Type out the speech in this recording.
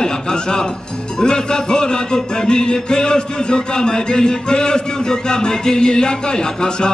Iaca așa. Lăsați hora după mine, că eu știu juca mai bine, că eu știu juca mai bine, iaca, iaca așa.